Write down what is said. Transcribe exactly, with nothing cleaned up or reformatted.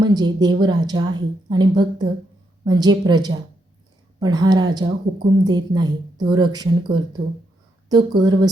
म्हणजे देव राजा आहे आणि भक्त म्हणजे प्रजा. पण हा राजा हुकूम देत नाही, तो रक्षण करतो. तो कर.